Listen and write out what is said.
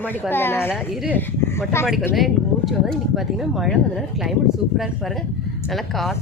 மாடிக்கு வந்தனால மொட்டை மாடிக்கு வந்தால் எங்களுக்கு மூச்சு வந்து. இன்றைக்கி பார்த்தீங்கன்னா மழை வந்தனால கிளைமேட் சூப்பராக இருக்கு பாருங்கள். நல்லா காற்று.